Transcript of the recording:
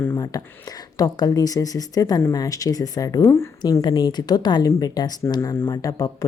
అనమాట. తొక్కలు తీసేసిస్తే తను మ్యాష్ చేసేసాడు. ఇంకా నేతితో తాలింపు పెట్టేస్తున్నాను అనమాట పప్పు.